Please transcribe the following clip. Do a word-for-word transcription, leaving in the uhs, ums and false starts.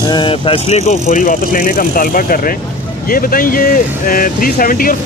फैसले को फौरी वापस लेने का मुतालबा कर रहे हैं। ये बताएं, ये थ्री सेवेंटी और।